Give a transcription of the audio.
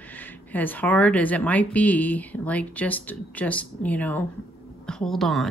As hard as it might be, like just, you know, hold on.